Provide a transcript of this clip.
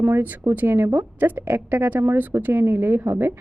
মরিচ কুচিয়ে নেব। জাস্ট একটা কাঁচামরিচ কুচিয়ে নিলেই হবে।